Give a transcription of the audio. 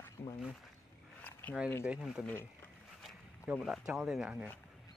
មួយថ្ងៃនេះទេខ្ញុំទៅនេះយកមកដាក់ចោលទេអ្នកនេះ។